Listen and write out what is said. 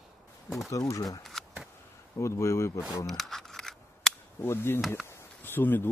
Вот оружие, вот боевые патроны, вот деньги в сумме.